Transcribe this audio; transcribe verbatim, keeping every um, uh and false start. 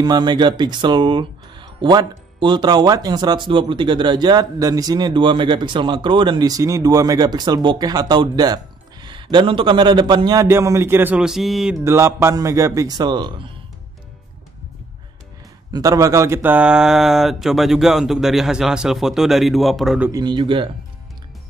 Megapiksel wide ultra wide yang seratus dua puluh tiga derajat, dan di sini dua megapiksel makro, dan di sini dua megapiksel bokeh atau depth. Dan untuk kamera depannya dia memiliki resolusi delapan megapiksel. Ntar bakal kita coba juga untuk dari hasil-hasil foto dari dua produk ini juga.